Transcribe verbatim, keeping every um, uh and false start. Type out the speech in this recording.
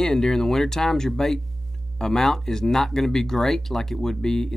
During the winter times, your bait amount is not gonna be great like it would be.